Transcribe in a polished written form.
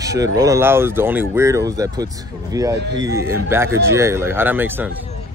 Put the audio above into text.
Shit, Rolling Loud is the only weirdos that puts VIP in back of GA. Like, how that make sense?